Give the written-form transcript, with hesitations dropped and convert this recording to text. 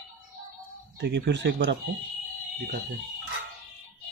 देखिए फिर से एक बार आपको दिखाते हैं।